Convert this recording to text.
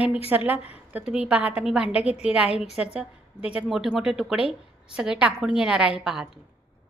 मिक्सरला. तर तुम्ही पहा, आता मी भांडं घेतलेलं आहे मिक्सरचं, त्याच्यात मोठे मोठे तुकडे सगळे टाकून घेणार आहे. पहा तुम्ही.